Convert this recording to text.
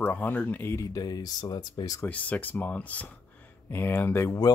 For 180 days, so that's basically 6 months. And they will